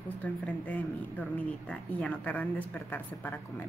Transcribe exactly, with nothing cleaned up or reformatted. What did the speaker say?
Justo enfrente de mí, dormidita, y ya no tarda en despertarse para comer.